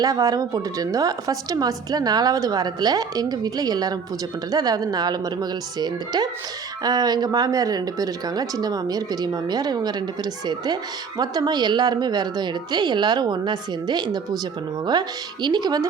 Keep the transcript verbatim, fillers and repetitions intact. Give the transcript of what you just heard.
எல்லா வாரமும் போட்டுட்டு இருந்தோம். ஃபஸ்ட்டு மாதத்தில் நாலாவது வாரத்தில் எங்கள் வீட்டில் எல்லோரும் பூஜை பண்ணுறது, அதாவது நாலு மருமகள் சேர்ந்துட்டு, எங்கள் மாமியார் ரெண்டு பேர் இருக்காங்க, சின்ன மாமியார் பெரிய மாமியார், இவங்க ரெண்டு பேரும் சேர்த்து மொத்தமாக எல்லாருமே விரதம் எடுத்து எல்லோரும் ஒன்றா சேர்ந்து இந்த பூஜை பண்ணுவாங்க. இன்றைக்கி வந்து.